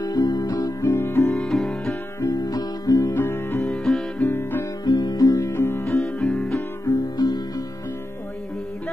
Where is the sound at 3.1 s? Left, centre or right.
Left.